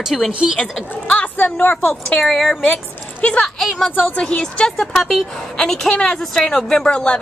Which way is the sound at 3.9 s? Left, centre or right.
Left.